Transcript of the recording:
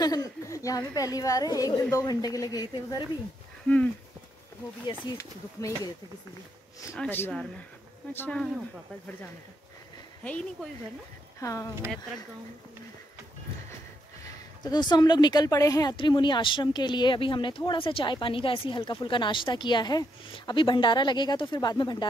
यहाँ भी पहली बार है, एक दिन 2 घंटे के लिए गए थे उधर भी। वो भी ऐसी दुख में ही गए थे किसी भी परिवार में। अच्छा। नहीं हो पाता घर जाने का, है ही नहीं कोई घर ना। हाँ, पैतृक गाँव में। तो दोस्तों हम लोग निकल पड़े हैं अत्रि मुनि आश्रम के लिए। अभी हमने थोड़ा सा चाय पानी का ऐसी हल्का फुल्का नाश्ता किया है। अभी भंडारा लगेगा तो फिर बाद में भंडारा।